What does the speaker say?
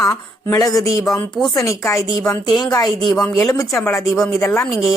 மிளகு தீபம், பூசணிக்காய் தீபம், தேங்காய் தீபம், எலுமிச்சம்பழ தீபம் இதெல்லாம் நீங்க